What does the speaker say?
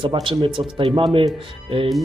Zobaczymy, co tutaj mamy.